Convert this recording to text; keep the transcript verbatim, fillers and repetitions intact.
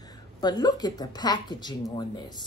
But look at the packaging on this.